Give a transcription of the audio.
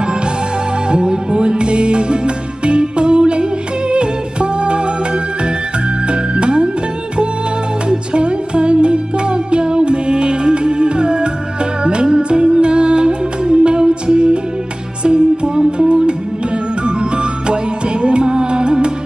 陪伴你，步你輕快，晚燈光彩紛各優美，明淨眼眸似星光般亮，為這晚。